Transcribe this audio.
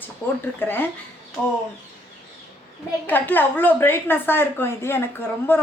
போட்டிருக்கிறேன். ஓ, கட்டில் அவ்வளோ பிரைட்னஸாக இருக்கும். இது எனக்கு ரொம்ப.